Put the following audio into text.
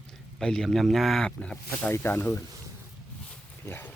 ใบเหลี่ยมยาบๆ นะครับ ภาษาอีสานเขาเอิ้น